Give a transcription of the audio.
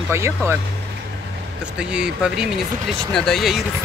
Поехала, потому что ей по времени зуб лечить надо, а я Иру.